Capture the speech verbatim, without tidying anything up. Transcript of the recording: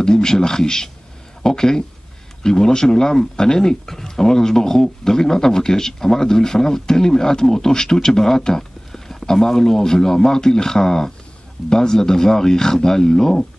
של לכיש. אוקיי, ריבונו של עולם, ענני. אמר הקדוש ברוך הוא, דוד, מה אתה מבקש? אמר לדוד לפניו, תן לי מעט מאותו שטות שבראת. אמר לו, ולא אמרתי לך, בז לדבר יחבל לו?